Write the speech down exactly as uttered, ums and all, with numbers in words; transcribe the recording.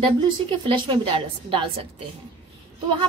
W C के flush में भी डाल डाल सकते हैं। तो वहाँ।